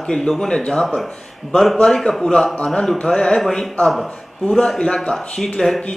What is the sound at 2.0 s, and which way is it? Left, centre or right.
A man's voice, centre.